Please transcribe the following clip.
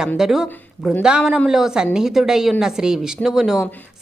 అందరూ బృందావనంలో సన్నిహితుడై ఉన్న శ్రీ విష్ణువును